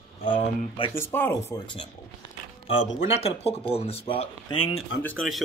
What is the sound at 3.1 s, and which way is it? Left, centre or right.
Speech, left.